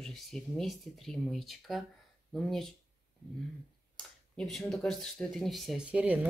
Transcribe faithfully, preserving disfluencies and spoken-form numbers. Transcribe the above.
Уже все вместе, три маячка. Но мне, мне почему-то кажется, что это не вся серия, но...